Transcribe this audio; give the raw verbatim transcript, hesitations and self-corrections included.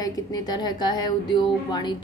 कितने तरह का है? उद्योग, वाणिज्य।